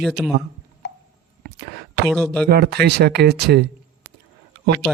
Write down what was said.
તબિયતમાં થોડો બગાડ થઈ શકે છે. ઉપાય.